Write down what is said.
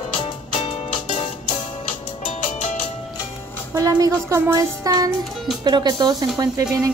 Hola amigos, ¿cómo están? Espero que todos se encuentren bien en